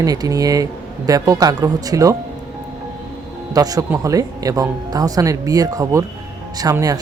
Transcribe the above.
এটি নিয়ে ব্যাপক আগ্রহ ছিল দর্শক মহলে এবং তাহসানের বিয়ের খবর সামনে।